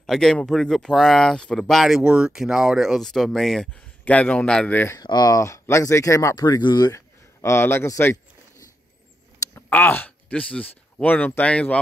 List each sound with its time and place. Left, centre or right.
0.0 s speech: centre
1.8 s speech: centre
2.0 s speech: centre
3.0 s speech: centre
4.0 s a man's voice: left
4.9 s speech: left
5.4 s speech: left
7.4 s speech: left
9.6 s speech: left
11.4 s a man's voice: centre